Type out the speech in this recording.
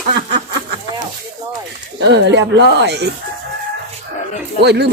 เออ เรียบร้อย โอ้ย ลืม